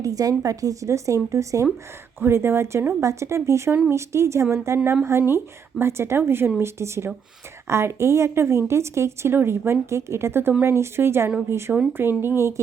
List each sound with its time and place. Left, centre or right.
0.0 s a woman's voice: right
2.2 s a woman's voice: right